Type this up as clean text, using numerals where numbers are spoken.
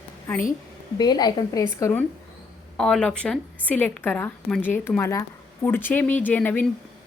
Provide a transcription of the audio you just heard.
आणि bell icon press करून all option select करा, म्हणजे तुम्हाला पुढचे मी जे नवीन.